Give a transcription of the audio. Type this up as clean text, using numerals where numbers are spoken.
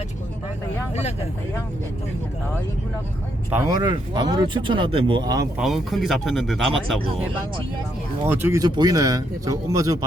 양파 좀 팬다. 아이구나 큰 방어를 추천하대. 뭐, 아, 방어 큰 게 잡혔는데 남았다고. 대방어, 대방어. 어, 저기 저 보이네. 저 엄마 저.